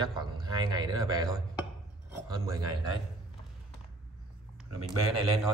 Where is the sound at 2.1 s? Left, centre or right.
Centre.